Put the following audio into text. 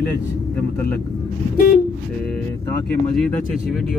ولیج دے متعلق، تے تاکہ مزید اچھی اچھی ویڈیو۔